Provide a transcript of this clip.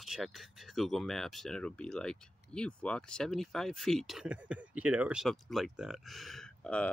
Check Google Maps and it'll be like, you've walked 75 feet, you know, or something like that.